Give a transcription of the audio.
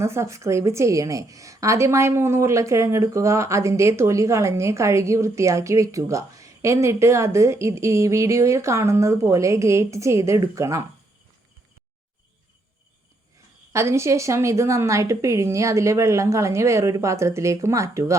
Subscribe ചെയ്യണേ. ആദ്യമായി 3 ഉരുളക്കിഴങ്ങ് എടുക്കുക. അതിന്റെ തൊലി കളഞ്ഞ് കഴുകി വൃത്തിയാക്കി വെക്കുക. എന്നിട്ട് അത് ഈ വീഡിയോയിൽ കാണുന്നത് പോലെ ഗ്രേറ്റ് ചെയ്തെടുക്കണം. അതിനുശേഷം ഇത് നന്നായിട്ട് പിഴിഞ്ഞ് അതിലെ വെള്ളം കളഞ്ഞ് വേറൊരു പാത്രത്തിലേക്ക് മാറ്റുക.